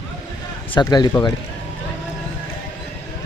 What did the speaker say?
ಸಾತಗಳ್ಳಿ depot ಗಾಡಿ.